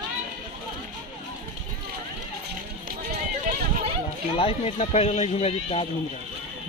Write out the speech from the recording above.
अपने लाइफ में इतना पैदल नहीं घूमे जितना आज घूम रहे हैं।